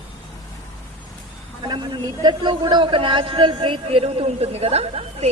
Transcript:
మనం నిద్దట్లో కూడా ఒక న్యాచురల్ బ్రీత్ జరుగుతూ ఉంటుంది కదా.